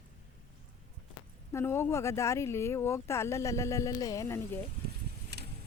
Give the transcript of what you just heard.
ನಾನು ಹೋಗುವಾಗ ದಾರೀಲಿ ಹೋಗ್ತಾ ಅಲ್ಲಲ್ಲಲ್ಲಲ್ಲಲ್ಲೇ ನನಗೆ.